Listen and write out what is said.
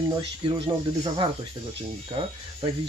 I różną gdyby zawartość tego czynnika. Tak.